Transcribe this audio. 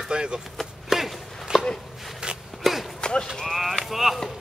ったいぞ。